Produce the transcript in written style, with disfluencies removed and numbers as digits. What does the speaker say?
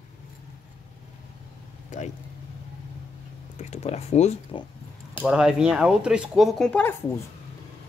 Tá aí. Apertou o parafuso. Pronto. Agora vai vir a outra escova com o parafuso.